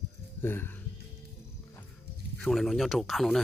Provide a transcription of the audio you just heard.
Zoo li no nyob rau qab no na.